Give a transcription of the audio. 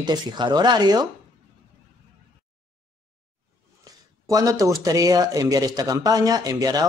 Fijar horario. ¿Cuándo te gustaría enviar esta campaña? Enviar.